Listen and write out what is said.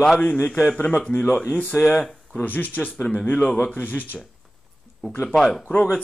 Glavi nekaj premaknilo in se je krožišče spremenilo v križišče. V oklepaju krogec.